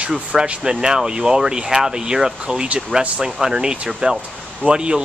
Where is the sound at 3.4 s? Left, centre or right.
Centre.